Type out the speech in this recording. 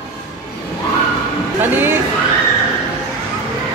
Panis!